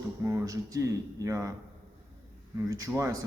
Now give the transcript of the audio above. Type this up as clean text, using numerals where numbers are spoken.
В моєму житті я, ну, відчуваю себе.